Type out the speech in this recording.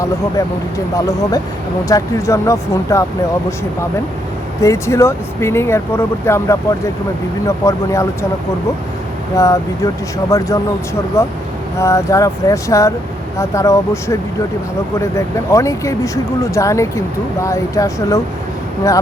ভালো হবে এবং রিটেন ভালো হবে এবং চাকরির জন্য ফোনটা আপনি অবশ্যই পাবেন। তো এই ছিল স্পিনিং। এর পরবর্তী আমরা পর্যায়ক্রমে বিভিন্ন পর্ব নিয়ে আলোচনা করব। ভিডিওটি সবার জন্য উৎসর্গ। যারা ফ্রেশার তারা অবশ্যই ভিডিওটি ভালো করে দেখবেন। অনেকে এই বিষয়গুলো জানে কিন্তু, বা এটা আসলেও।